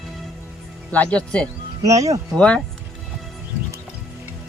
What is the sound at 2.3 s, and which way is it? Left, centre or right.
Speech, centre.